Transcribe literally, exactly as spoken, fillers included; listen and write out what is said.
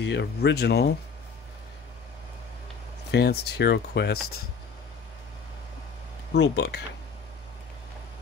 The original Advanced HeroQuest rulebook.